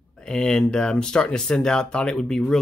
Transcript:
And I'm starting to send out. Thought it would be really